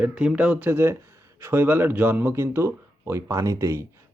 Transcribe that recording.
এর থিমটা হচ্ছে যে শৈবালের জন্ম কিন্তু ওই পানিতেই।